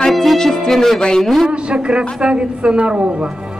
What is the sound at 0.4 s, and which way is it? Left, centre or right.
Speech, centre.